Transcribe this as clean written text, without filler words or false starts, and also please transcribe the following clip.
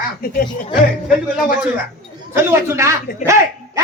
ஏய், செல்லு எல்லாம் வச்சுருவேன். செல்லு வச்சுடா. ஏய்.